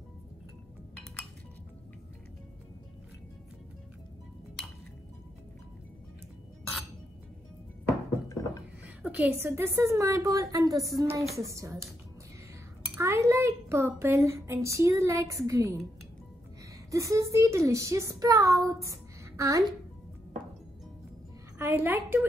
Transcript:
Okay, so this is my bowl and this is my sister's. I like purple and she likes green. This is the delicious sprouts, and I like to